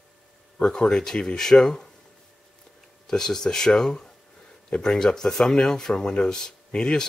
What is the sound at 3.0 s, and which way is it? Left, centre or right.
Speech, centre.